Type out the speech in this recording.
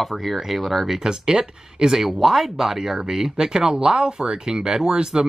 Offer here at Haylett RV, because it is a wide body RV that can allow for a king bed, whereas the